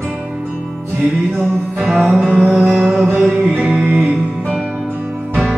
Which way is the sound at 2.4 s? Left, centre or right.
Centre.